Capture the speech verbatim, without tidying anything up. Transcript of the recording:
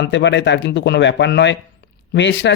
আনতে পারে, তার কিন্তু কোনো ব্যাপার নয়। মেষ।